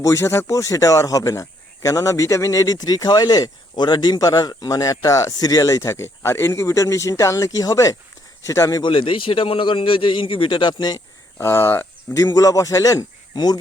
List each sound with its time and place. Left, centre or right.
0.0 s speech: left
8.8 s a man's voice: left
11.3 s speech: left
12.1 s speech: left